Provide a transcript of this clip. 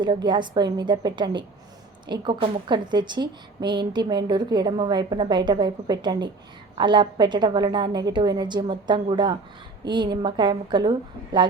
Gas పొయ్యి మీద పెట్టండి. ఇంకొక ముక్కను తెచ్చి మీ ఇంటి మెయిన్ డోర్కు ఎడమ వైపున బయట వైపు పెట్టండి. అలా పెట్టడం వలన నెగిటివ్ ఎనర్జీ మొత్తం కూడా ఈ నిమ్మకాయ ముక్కలు.